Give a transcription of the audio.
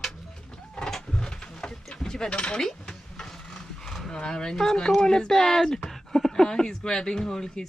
Tu vas dans ton lit? Oh, Aaron is I'm going to bed. Oh, he's grabbing all his